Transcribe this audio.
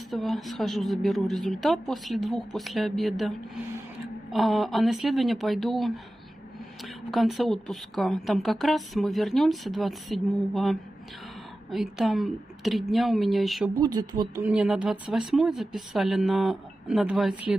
Схожу, заберу результат после 2, после обеда. А на исследование пойду в конце отпуска. Там как раз мы вернемся 27-го. И там 3 дня у меня еще будет. Вот мне на 28-й записали на два исследования.